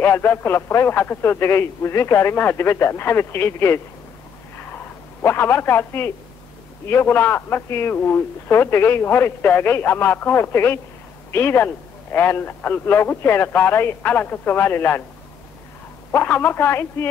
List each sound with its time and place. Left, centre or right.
0.0 s speech: left
4.6 s a sound: left
6.9 s a man's voice: left
16.1 s a man's voice: left